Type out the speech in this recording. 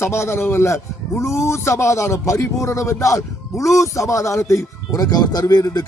சமாதானம் அல்ல, முழு சமாதானம். பரிபூரணம் என்றால் முழு சமாதானத்தை உனக்கு அவர் தருவேன் என்று.